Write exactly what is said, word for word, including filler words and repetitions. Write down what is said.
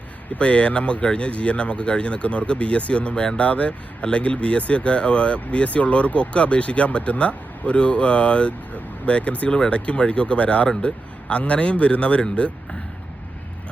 ഇപ്പോൾ A N M ഒക്കെ കഴിഞ്ഞ് G N M ഒക്കെ കഴിഞ്ഞ് നിൽക്കുന്നവർക്ക് B S C ഒന്നും വേണ്ടാതെ, അല്ലെങ്കിൽ B S C ഒക്കെ B S C ഉള്ളവർക്കൊക്കെ അപേക്ഷിക്കാൻ പറ്റുന്ന ഒരു വേക്കൻസികൾ ഇടയ്ക്കും വഴിക്കൊക്കെ വരാറുണ്ട്. അങ്ങനെയും വരുന്നവരുണ്ട്.